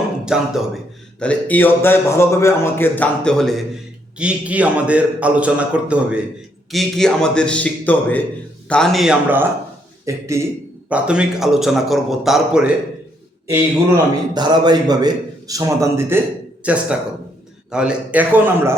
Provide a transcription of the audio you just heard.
জানতে হবে। তাহলে এই অধ্যায় ভালোভাবে আমাকে জানতে হলে কি কি আমাদের আলোচনা করতে হবে, কি কি আমাদের শিখতে হবে, তা নিয়ে আমরা একটি প্রাথমিক আলোচনা করব। তারপরে এইগুলোর আমি ধারাবাহিকভাবে সমাধান দিতে চেষ্টা করব। তাহলে এখন আমরা